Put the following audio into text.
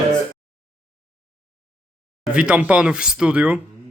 Witam panów w studiu.